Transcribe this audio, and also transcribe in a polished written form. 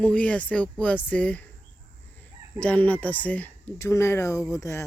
মহি আছে, অপু আছে, জান্নাত আছে, জুনাইরাও বোধ হয়।